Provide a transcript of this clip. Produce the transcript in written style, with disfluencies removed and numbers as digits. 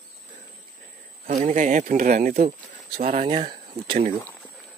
Kalau ini kayaknya beneran itu suaranya hujan itu.